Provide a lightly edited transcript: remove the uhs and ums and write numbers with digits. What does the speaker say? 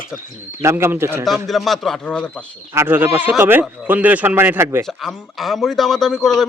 দাম কেমন চাচ্ছেন? দাম দিলাম মাত্র 18,500। 18,500, তবে ফোন দিলে সম্মানই থাকবে। আহামরি দামাদামি করা যাবে।